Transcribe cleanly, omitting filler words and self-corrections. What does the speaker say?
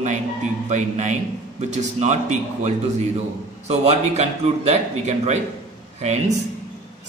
90 by 9, which is not equal to 0. So what we conclude that we can write, hence.